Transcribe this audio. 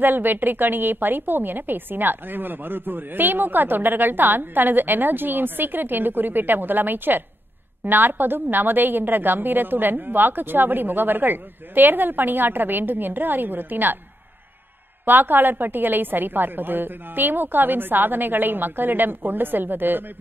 தேர்தல் வெற்றிக்கனியை பறிப்போம் என பேசினார். திமுக தொண்டர்கள்தான் தனது எனர்ஜியின் சீக்ரெட் என்று குறிப்பிட்ட முதலமைச்சர், 40 நமதே என்ற கம்பீரத்துடன் வாக்குச்சாவடி முகவர்கள் தேர்தல் பணியாற்ற வேண்டும் என்று அறிவுறுத்தினார். வாக்காளர் பட்டியலை சரிபார்ப்பது, திமுகவின் சாதனைகளை மக்களிடம் கொண்டு செல்வது,